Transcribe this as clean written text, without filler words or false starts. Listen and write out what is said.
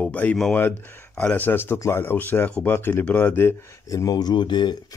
أو بأي مواد على أساس تطلع الأوساخ وباقي البرادة الموجودة.